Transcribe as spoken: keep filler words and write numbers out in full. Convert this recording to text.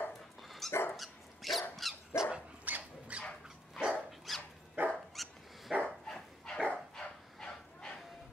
(no speech)